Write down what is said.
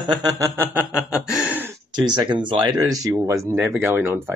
2 seconds later, she was never going on